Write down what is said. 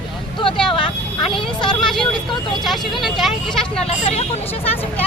तो द्यावा. आणि सर, माझी एवढीच कळकळीची अशी विनंती आहे की शासनाला सर, 1966 ते